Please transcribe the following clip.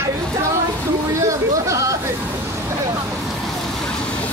Trong tôi á.